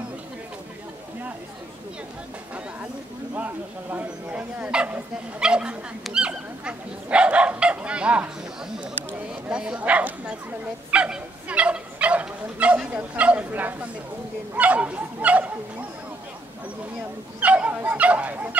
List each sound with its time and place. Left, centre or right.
3.3 s speech: right
9.3 s speech: centre
10.9 s bow-wow: centre
14.5 s speech: centre
17.4 s speech: centre